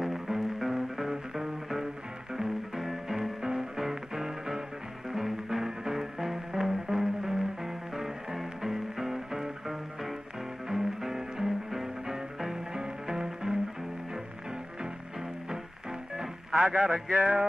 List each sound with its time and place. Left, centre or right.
0.0 s music: centre
16.5 s a man's voice: centre